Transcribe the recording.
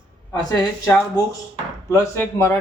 असे हे चार बुक्स प्लस एक मराठी.